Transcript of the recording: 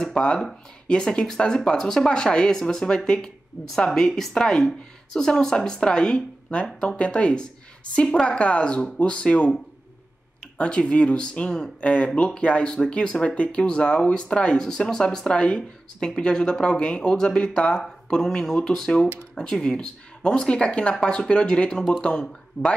Zipado e esse aqui que está zipado. Se você baixar esse, você vai ter que saber extrair. Se você não sabe extrair, né, então tenta esse. Se por acaso o seu antivírus bloquear isso daqui, você vai ter que usar o extrair. Se você não sabe extrair, você tem que pedir ajuda para alguém ou desabilitar por um minuto o seu antivírus. Vamos clicar aqui na parte superior direita no botão.